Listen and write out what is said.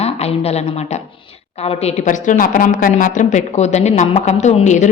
అయి ఉండాలన్నమాట. కాబట్టి ఎట్టి పరిస్థితుల్లో అపనమ్మకాన్ని మాత్రం పెట్టుకోవద్దండి. నమ్మకంతో ఉండి ఎదురు.